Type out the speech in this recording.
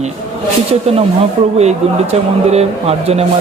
শ্রী চৈতন্য মহাপ্রভু এই গুন্ডিচা মন্দিরের মার্জনের।